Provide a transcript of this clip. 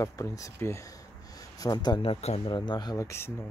В принципе, фронтальная камера на Galaxy Note.